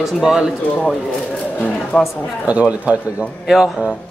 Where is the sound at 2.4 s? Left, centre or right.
Right.